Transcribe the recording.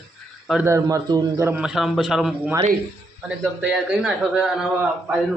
હળદર, મરચું, ગરમ મસાલા બસાલા મારી અને એકદમ તૈયાર કરી નાખ્યો છે. અને હવે બાજરીનો.